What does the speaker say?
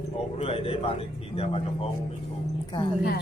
ออกเรื่อยได้บ้านเลขที่แต่ว่าเจ้าของบ่มีโชค ค่ะ ค่ะ